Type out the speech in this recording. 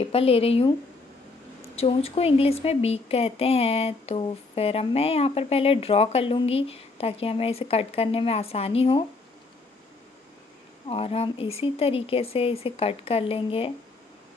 Paper ले रही हूँ। चोंच को इंग्लिश में बीक कहते हैं। तो फिर अब मैं यहाँ पर पहले ड्रॉ कर लूँगी ताकि हमें इसे कट करने में आसानी हो। और हम इसी तरीके से इसे कट कर लेंगे।